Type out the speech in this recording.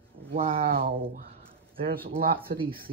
Wow. There's lots of these.